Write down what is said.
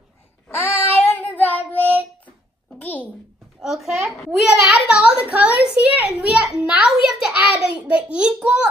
I want to start with green. Okay. We have added all the colors here, and now we have to add the equal